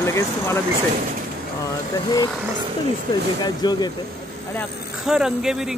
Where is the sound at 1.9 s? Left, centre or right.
Centre.